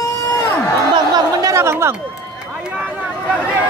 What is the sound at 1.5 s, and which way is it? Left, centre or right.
Chatter, right.